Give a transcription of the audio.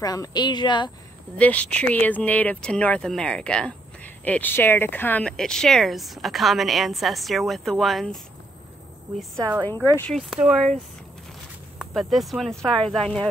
From Asia. This tree is native to North America. It shares a common ancestor with the ones we sell in grocery stores, but this one, as far as I know,